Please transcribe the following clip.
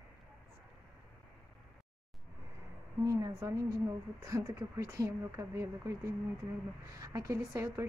Meninas, olhem de novo o tanto que eu cortei o meu cabelo. Eu cortei muito meu cabelo. Aqui ele saiu torto.